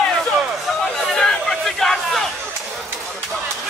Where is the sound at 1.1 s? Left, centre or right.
Centre.